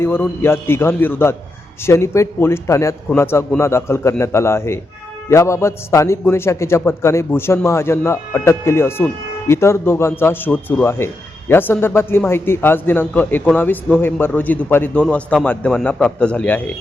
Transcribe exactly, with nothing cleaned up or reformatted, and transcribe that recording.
वरून या तिघांविरोधात शनीपेठ पोलीस ठाण्यात खुनाचा गुन्हा दाखल करण्यात आला आहे. याबाबत स्थानिक गुन्हे शाखेच्या पथकाने भूषण महाजनना अटक केली असून इतर दोघांचा शोध सुरू आहे. या संदर्भातली माहिती आज दिनांक एकोणावीस नोव्हेंबर रोजी दुपारी दोन वाजता माध्यमांना प्राप्त झाली आहे.